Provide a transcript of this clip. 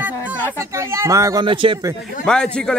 Más cuando es chepe. Vaya, chicos.